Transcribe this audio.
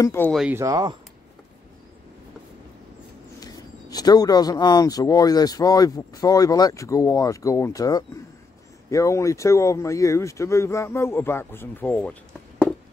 Simple these are. Still doesn't answer why there's five electrical wires going to it. Yet only two of them are used to move that motor backwards and forwards.